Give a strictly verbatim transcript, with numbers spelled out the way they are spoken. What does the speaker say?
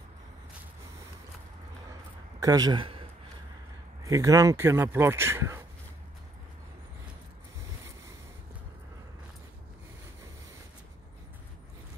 Kaže, i granke na ploči.